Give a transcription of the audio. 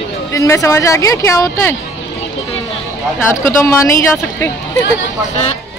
दिन में समझ आ गया क्या होता है? रात को तो हम वहाँ नहीं जा सकते।